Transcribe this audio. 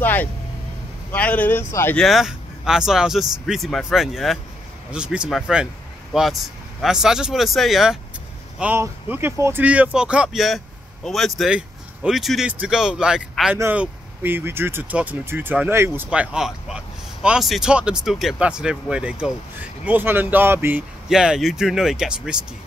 Side. Right on this side, yeah? Sorry, I was just greeting my friend, yeah? I was just greeting my friend. But I just want to say, yeah, oh, looking forward to the EFL Cup, yeah, on Wednesday. Only 2 days to go. Like, I know we drew to Tottenham 2-2. I know it was quite hard, but honestly, Tottenham still get battered everywhere they go. In North London Derby, yeah, you do know it gets risky.